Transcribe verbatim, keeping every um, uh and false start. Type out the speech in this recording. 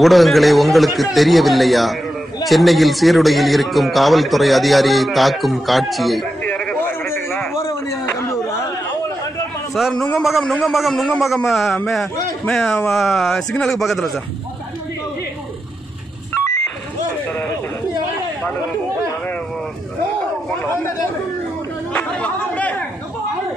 ஊடகங்களே, உங்களுக்கு தெரியவில்லையா சென்னையில் சீருடையில் இருக்கும் காவல்துறை அதிகாரியை தாக்கும் காட்சியை? சார், நுங்கம்பாக்கம் நுங்கம்பாக்கம் நுங்கம்பாக்கம் மே மே சிக்னலுக்கு பக்கத்தில் சார்.